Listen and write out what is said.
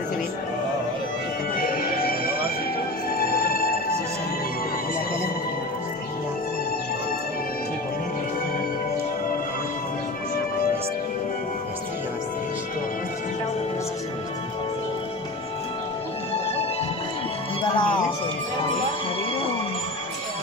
Civil. Y aquel es Viva la.